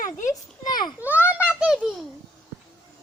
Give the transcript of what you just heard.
This না। মোমবাতি দি।